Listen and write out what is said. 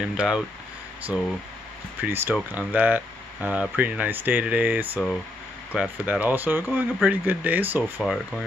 Gymmed out, so pretty stoked on that. Pretty nice day today, so glad for that also. Going a pretty good day so far. Going